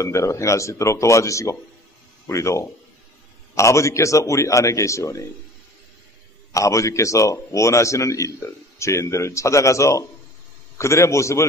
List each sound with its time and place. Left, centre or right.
0.0 s a man's voice: left
6.5 s a man's voice: left